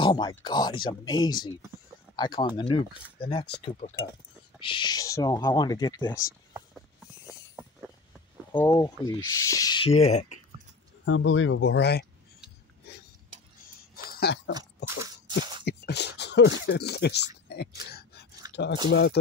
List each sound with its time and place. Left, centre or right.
0.0 s speech: centre
4.6 s speech: centre
8.5 s speech: centre
11.1 s speech: left
12.9 s a sound: left
14.9 s a sound: centre
15.6 s speech: left
17.5 s a sound: left
18.5 s speech: left